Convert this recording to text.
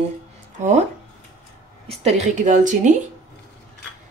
और इस तरीके की दालचीनी।